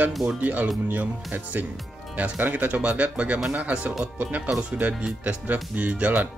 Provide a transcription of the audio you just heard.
Dan bodi aluminium heatsink. Nah, sekarang kita coba lihat bagaimana hasil outputnya kalau sudah di test drive di jalan.